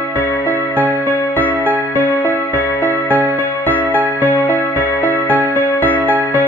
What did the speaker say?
(no speech)